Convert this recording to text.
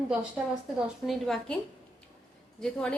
10টা বাজতে 10 মিনিট বাকি, যেহেতু অনেক।